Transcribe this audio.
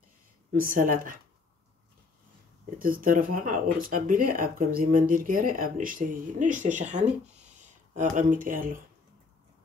ምስ ሰላጣ። እቲ ዝተረፈ ከዓ ቁርፅ ኣቢለ ኣብ ከምዚ መንዲል ገይረ ኣብ ንእሽተይ ንእሽተይ ሸሓኒ ኣቐሚጠ ኣለኹ።